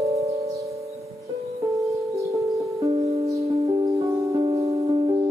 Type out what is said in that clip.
(no speech)